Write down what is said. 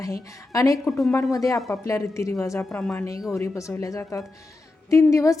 आहे. अनेक कुटुंबांमध्ये आपापल्या रीतिरिवाजाप्रमाणे गौरी बसवल्या जातात. 3 दिवस.